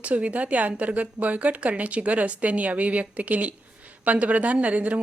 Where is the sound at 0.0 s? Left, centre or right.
Right.